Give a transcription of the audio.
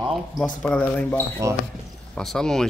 Mostra pra galera lá embaixo, ó. Passa longe.